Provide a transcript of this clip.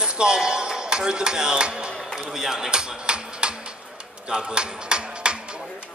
It's called Heard the Bell. It'll be out next month, God willing.